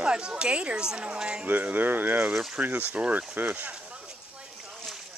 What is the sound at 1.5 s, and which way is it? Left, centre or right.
Speech, right.